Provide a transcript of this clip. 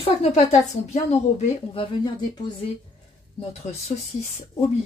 Une fois que nos patates sont bien enrobées, on va venir déposer notre saucisse au milieu.